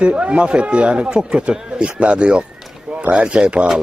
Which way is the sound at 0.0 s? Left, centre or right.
Right.